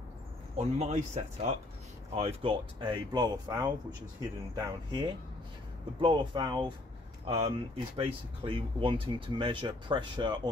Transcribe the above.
On my setup, I've got a blow-off valve which is hidden down here. The blow-off valve is basically wanting to measure pressure.